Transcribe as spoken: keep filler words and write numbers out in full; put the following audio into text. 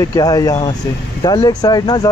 क्या है यहाँ से डल लेक साइड ना।